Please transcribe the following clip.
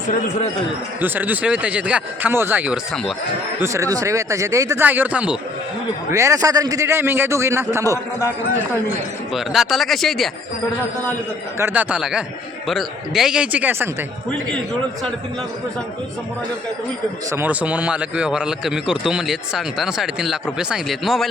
दुसऱ्या दुसऱ्या येतात. दुसऱ्या दुसऱ्या वेताचे आहेत का? थांबवा, जागेवरच थांबवा. दुसऱ्या दुसऱ्या वेताचे आहेत. इथं जागेवर थांबू. वेळा साधारण किती टायमिंग आहे दोघींना? थांबव. 11 10 11 टायमिंग. बरं, दाताला कशी आहे त्या? कडदाताला आले तर. कडदाताला का? बरं, द्याय घ्यायची काय सांगताय? होईल की जुळत 3.5 लाख रुपये सांगतोय, समोर आल्यावर काय तर होईल कमी. समोर समोर मालक व्यवहाराला कमी करतो म्हणलेत. सांगताना 3.5 लाख रुपये सांगितलेत. मोबाईल.